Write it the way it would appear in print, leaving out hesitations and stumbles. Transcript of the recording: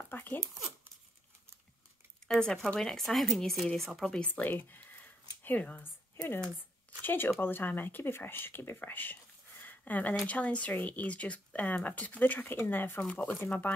Back in. As I said, probably next time when you see this, I'll probably split it. Who knows? Who knows? Change it up all the time, eh? Keep it fresh. Keep it fresh. And then challenge 3 is just, I've just put the tracker in there from what was in my